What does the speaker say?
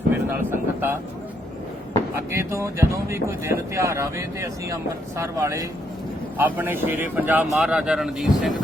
میرے نال سنگت آ۔ اگے توں جدوں وی کوئی دن تہوار آوے تے اسیں امرتسر والے اپنے شیرے پنجاب مہاراجہ رنجیت سنگھ۔